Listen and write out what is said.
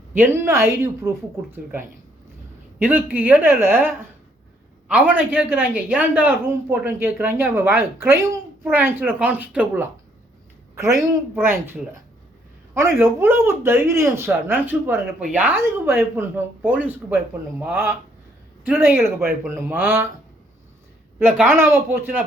என்ன ID proof கொடுத்துருக்காங்க? இதுக்கு இடையில அவனை கேட்குறாங்க, ஏன்டா ரூம் போட்டேன்னு கேட்குறாங்க. அவன் க்ரைம் பிரான்ச்சில் கான்ஸ்டபுளாக, க்ரைம் பிரான்ச்சில். ஆனால் எவ்வளவு தைரியம் சார், நினச்சி பாருங்கள். இப்போ யாருக்கு பயப்படணும்? போலீஸுக்கு பயப்படணுமா? திருடங்களுக்கு பயப்படணுமா? இல்லை காணாமல் போச்சுன்னா?